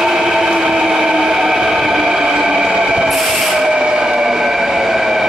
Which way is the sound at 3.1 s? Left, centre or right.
Centre.